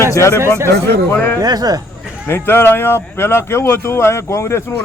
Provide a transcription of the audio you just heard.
જ્યારે પણ તકલીફ પડે, નહીતર અહીંયા પહેલા કેવું હતું, અહીંયા કોંગ્રેસનું.